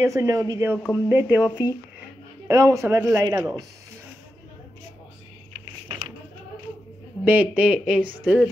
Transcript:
Es un nuevo video con BT Ofi. Vamos a ver la era 2. BT.